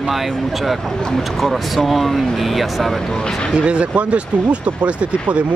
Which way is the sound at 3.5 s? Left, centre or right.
Right.